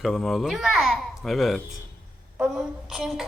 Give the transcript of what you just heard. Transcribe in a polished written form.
Bakalım oğlum. Değil mi? Evet. Bunun çünkü.